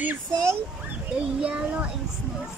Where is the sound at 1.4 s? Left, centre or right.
Centre.